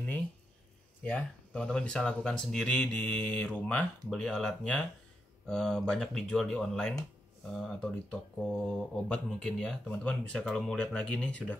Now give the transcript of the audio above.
Ini ya, teman-teman bisa lakukan sendiri di rumah, beli alatnya, banyak dijual di online atau di toko obat mungkin ya. Teman-teman bisa kalau mau lihat lagi nih sudah.